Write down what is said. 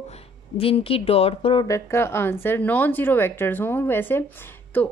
जिनकी dot product का answer non zero vectors हों वैसे, तो।